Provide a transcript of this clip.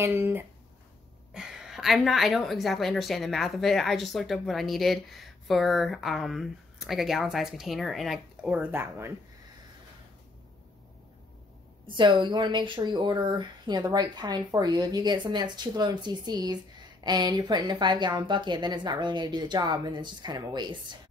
And I don't exactly understand the math of it. I just looked up what I needed for like a gallon size container, and I ordered that one. So you want to make sure you order, you know, the right kind for you. If you get something that's too low in cc's and you're putting in a 5-gallon bucket, then it's not really going to do the job, and it's just kind of a waste.